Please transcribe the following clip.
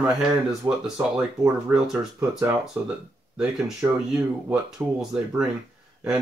My hand is what the Salt Lake Board of Realtors puts out so that they can show you what tools they bring. And